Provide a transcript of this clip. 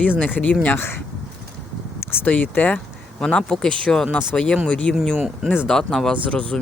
Різних рівнях стоїте, вона поки що на своєму рівню не здатна вас зрозуміти.